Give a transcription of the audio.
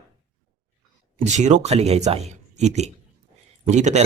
Zero खाली घ्यायचा आहे इथे, म्हणजे इथे तयार.